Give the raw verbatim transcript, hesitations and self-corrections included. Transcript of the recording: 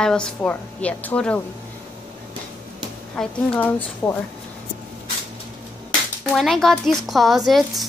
I was four. Yeah, totally. I think I was four. When I got these closets,